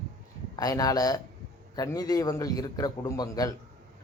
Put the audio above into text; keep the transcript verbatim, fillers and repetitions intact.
அதனால் கன்னி தெய்வங்கள் இருக்கிற குடும்பங்கள்.